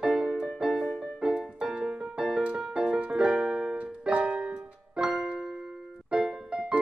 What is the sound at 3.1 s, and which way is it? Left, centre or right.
Music, right.